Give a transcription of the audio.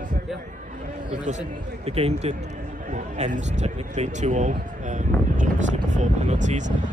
Yeah. Of course, the game did end technically 2-2, obviously before penalties.